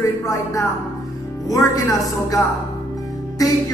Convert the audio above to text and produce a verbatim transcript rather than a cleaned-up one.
Right now. Work in us, oh God. Take